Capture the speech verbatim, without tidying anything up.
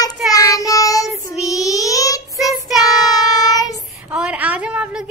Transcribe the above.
Channel sweet sisters. और आज हम आप लोग।